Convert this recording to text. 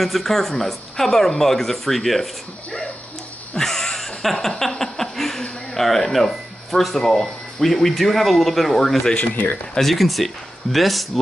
Expensive car from us. How about a mug as a free gift? All right, no, first of all, we do have a little bit of organization here. As you can see, this